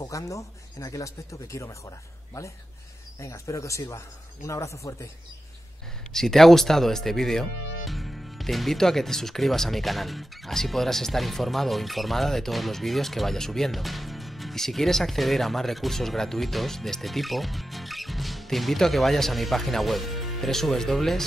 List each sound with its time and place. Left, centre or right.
0.0 s speech: left
6.1 s speech: centre